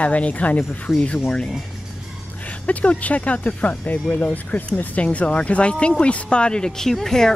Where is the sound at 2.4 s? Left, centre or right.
Left.